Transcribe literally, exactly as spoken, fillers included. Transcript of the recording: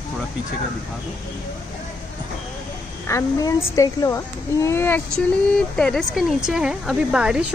थोड़ा पीछे का दिखा दो। एम्बियंस देख लो आप। ये एक्चुअली टेरेस के नीचे है, अभी बारिश।